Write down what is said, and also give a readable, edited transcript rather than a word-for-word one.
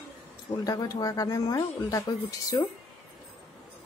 উল্টাকৈ থকাৰ কাৰণে মই উল্টাকৈ গুঠিছোঁ।